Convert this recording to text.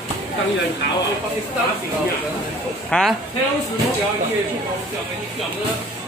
当然好啊， 哈？